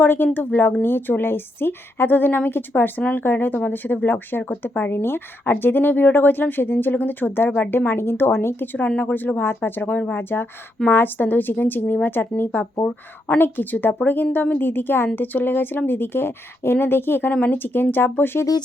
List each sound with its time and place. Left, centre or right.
0.0 s speech: left
12.8 s speech: left